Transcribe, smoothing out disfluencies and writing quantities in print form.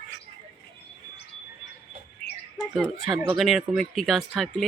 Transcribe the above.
তো ছাদ বাগানে এরকম একটি গাছ থাকলে।